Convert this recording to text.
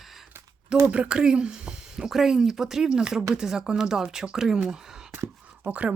Добре, Крим. Україні потрібно зробити законодавчо Криму окрему.